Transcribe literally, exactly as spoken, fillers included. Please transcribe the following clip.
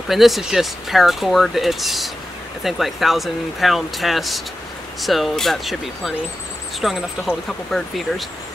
And this is just paracord. It's, I think, like thousand pound test, so that should be plenty strong enough to hold a couple bird feeders.